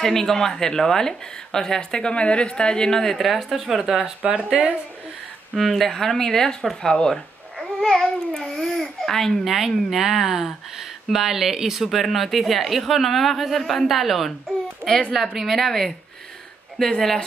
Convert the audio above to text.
Sé ni cómo hacerlo, ¿vale? O sea, este comedor está lleno de trastos por todas partes. Dejarme ideas, por favor. Ay, na, na. Vale, y super noticia. Hijo, no me bajes el pantalón. Es la primera vez desde las